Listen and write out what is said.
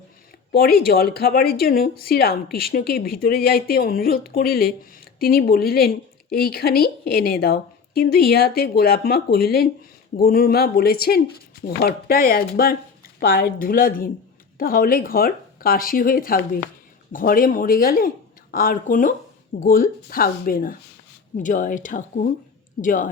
পরে জলখাবারের জন্য শ্রীরামকৃষ্ণকে ভিতরে যাইতে অনুরোধ করিলে তিনি বলিলেন, এইখানেই এনে দাও। কিন্তু ইহাতে গোলাপ মা কহিলেন, গনুর মা বলেছেন ঘরটায় একবার পায়ের ধুলা দিন, তাহলে ঘর কাশি হয়ে থাকবে, ঘরে মরে গেলে আর কোনো গোল থাকবে না। জয় ঠাকুর, জয়।